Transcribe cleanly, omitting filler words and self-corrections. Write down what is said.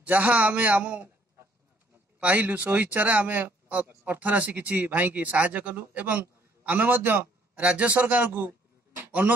ଯାହା ଆମେ ଆମ ପାଇଲୁ ସ୍ୱଇଚ୍ଛାରେ ଆମେ ଅର୍ଥରାଶି କିଛି ଭାଇକି ସାହାଯ୍ୟ କଲୁ ଏବଂ ଆମେ ମଧ୍ୟ ରାଜ୍ୟ ସରକାରଙ୍କୁ।